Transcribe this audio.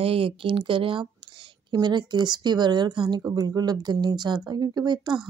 यकीन करें आप कि मेरा क्रिस्पी बर्गर खाने को बिल्कुल अब दिल नहीं चाहता, क्योंकि वो इतना।